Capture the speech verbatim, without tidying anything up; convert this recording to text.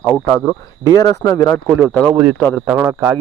Out ಆದರು. D R ಎಸ್ನ ವಿರಾಟ್ ಕೊಹ್ಲಿ ಅವರು ತಗೋಬೋದಿತ್ತು, ಆದರೆ ತಗೊಳಕ್ಕಾಗಿ.